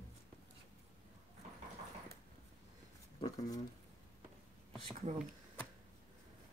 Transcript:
Book of Moon. Scrub.